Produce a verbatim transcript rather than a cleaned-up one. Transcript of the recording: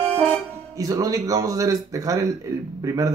Y solo lo único que vamos a hacer es dejar el, el primer